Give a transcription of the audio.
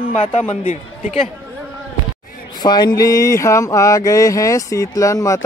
माता मंदिर, ठीक है। फाइनली हम आ गए हैं शीतलान माता।